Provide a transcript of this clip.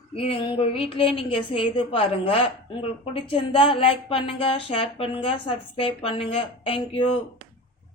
இது உங்கள் வீட்டிலே நீங்கள் செய்து பாருங்கள். உங்களுக்கு பிடிச்சிருந்தா லைக் பண்ணுங்கள், ஷேர் பண்ணுங்கள், சப்ஸ்கிரைப் பண்ணுங்கள். Thank you.